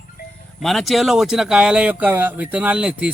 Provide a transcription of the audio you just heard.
మన చేలో వచ్చిన కాయల యొక్క విత్తనాల్ని.